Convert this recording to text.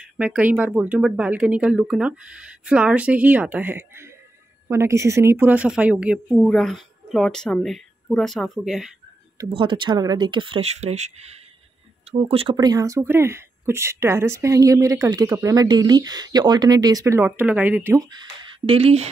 मैं कई बार बोलती हूँ, बट बालकनी का लुक ना फ्लावर से ही आता है, वरना किसी से नहीं। पूरा सफाई हो गई है, पूरा प्लॉट सामने पूरा साफ़ हो गया है, तो बहुत अच्छा लग रहा है देख के, फ्रेश फ्रेश। तो कुछ कपड़े यहाँ सूख रहे हैं, कुछ टेरेस पे हैं। ये मेरे कल के कपड़े हैं, मैं डेली या ऑल्टरनेट डेज पे लॉट तो लगा ही देती हूँ डेली।